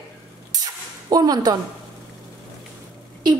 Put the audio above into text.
Un montón. Y